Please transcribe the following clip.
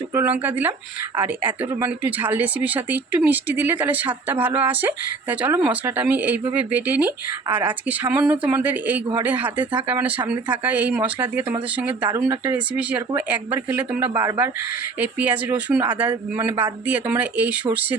শুকনো লঙ্কা দিলাম। আর এত মানে একটু ঝাল রেসিপির সাথে একটু মিষ্টি দিলে তাহলে স্বাদটা ভালো আসে। তাই চলো মশলাটা আমি এইভাবে বেটে নিই। আর আজকে সামান্য তোমাদের এই ঘরে হাতে থাকা মানে সামনে থাকা এই মশলা দিয়ে তোমাদের সঙ্গে দারুণ একটা রেসিপি শেয়ার করবো। একবার খেলে তোমরা বারবার এই পেঁয়াজ রসুন আদা মানে বাদ দিয়ে তোমরা এই সর্ষে।